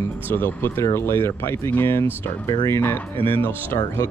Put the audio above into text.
So they'll lay their piping in, start burying it, and then they'll start hooking.